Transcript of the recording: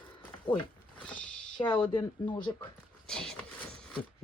Ой, ще один ножик.